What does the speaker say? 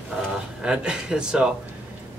And so.